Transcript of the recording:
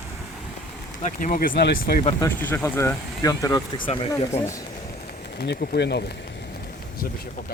Tak nie mogę znaleźć swojej wartości, że chodzę piąty rok w tych samych Japonach. I nie kupuję nowych, żeby się pokazać.